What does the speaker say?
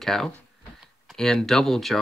Cow, and Doublejaw